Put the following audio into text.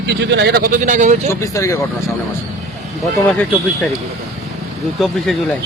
কিছুদিন আগে, এটা কতদিন আগে হয়েছে? 24 তারিখের ঘটনা, সামনে মাসে। গত মাসের 24 তারিখে, 24শে জুলাই।